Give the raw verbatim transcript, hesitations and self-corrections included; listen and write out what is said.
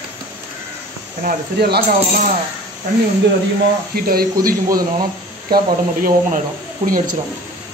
ஏன்னா அது சரியாக லாக் ஆகலைன்னா தண்ணி வந்து அதிகமாக ஹீட் ஆகி கொதிக்கும் போது என்ன கேப் ஆட்டோமேட்டிக்காக ஓப்பன் ஆகிடும், பிடுங்கி அடிச்சிடும்.